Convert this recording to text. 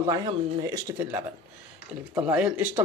بتطلعيها من قشطه اللبن، اللي بتطلعيها القشطه.